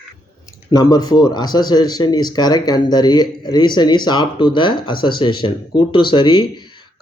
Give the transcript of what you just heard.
Number 4, assertion is correct and the reason is up to the assertion. கூற்று சரி.